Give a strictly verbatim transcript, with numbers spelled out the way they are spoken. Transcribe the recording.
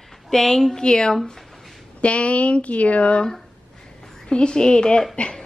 Thank you. Thank you. Appreciate it.